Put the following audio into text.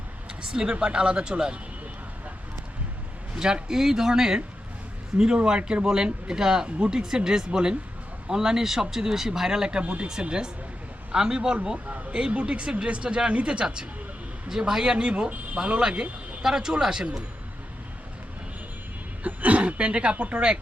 স্লিভের পার্ট আলাদা চলে আসবে। যার এই ধরনের মিরর ওয়ার্কের বলেন, এটা বুটিক্সের ড্রেস বলেন, অনলাইনে সবচেয়ে বেশি ভাইরাল একটা বুটিক্সের ড্রেস। আমি বলবো এই বুটিক্সের ড্রেসটা যারা নিতে চাচ্ছেন যে ভাইয়া নিব ভালো লাগে, তারা চলে আসেন বলুন। প্যান্টের কাপড়টারও এক।